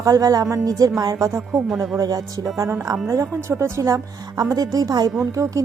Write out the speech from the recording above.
সকালবেলা আমার নিজের মায়ের কথা খুব মনে পড়ে যাচ্ছিল, কারণ আমরা যখন ছোট ছিলাম আমাদের দুই ভাই বোনকেও কিন্তু।